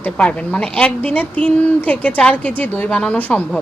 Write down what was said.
পারবেন। মানে একদিনে 3 থেকে 4 কেজি দই বানানো সম্ভব।